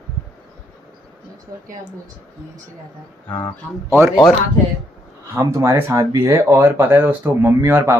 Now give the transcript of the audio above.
बस और क्या बोल सकते हैं इससे ज्यादा। हाँ, और हम तुम्हारे साथ है। हम तुम्हारे साथ भी है। और पता है दोस्तों, मम्मी और पापा।